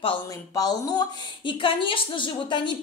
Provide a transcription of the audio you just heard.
Полным-полно. И, конечно же, вот они